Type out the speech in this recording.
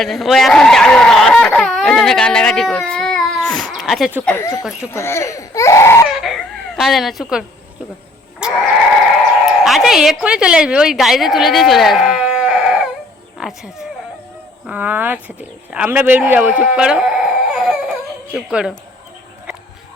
ও এখন যাবে ওর বাবার সাথে, ওই জন্য কান্নাকাটি করছে। আচ্ছা চুপ কর, চুপ কর, চুপ কর, কাঁদে না, চুপ কর, চুপ কর। আচ্ছা এক্ষুনি চলে আসবে, ওই গাড়িতে তুলে দিয়ে চলে আসবে। আচ্ছা আচ্ছা আচ্ছা ঠিক আছে, আমরা বেরিয়ে যাবো, চুপ করো, চুপ করো।